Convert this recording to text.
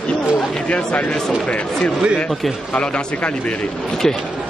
Il vient saluer son père, s'il vous plaît. Ok. Alors dans ce cas, libéré. Ok.